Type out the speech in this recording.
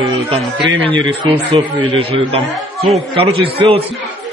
там времени, ресурсов или же там, ну, короче, сделать.